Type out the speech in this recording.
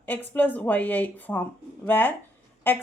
X plus yi form, where x.